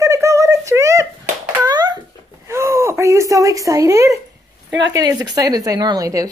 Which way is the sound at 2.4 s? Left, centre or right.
Right.